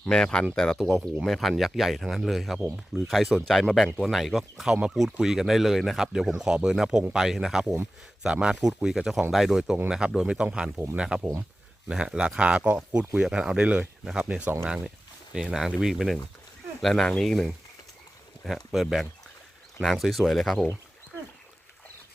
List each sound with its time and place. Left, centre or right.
0.0 s speech: centre
16.8 s speech: centre